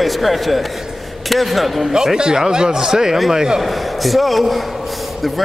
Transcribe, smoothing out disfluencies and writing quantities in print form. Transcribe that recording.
Scratch that. Kev's not going to be. Thank you. I was about to say, I'm like, so the